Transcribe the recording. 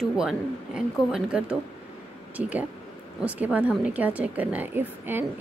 to 1, n को 1 कर दो, ठीक है। उसके बाद हमने क्या चेक करना है, if n।